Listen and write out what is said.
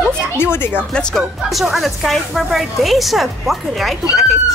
Nieuwe dingen, let's go. Zo aan het kijken, maar bij deze bakkerij doe ik eigenlijk even.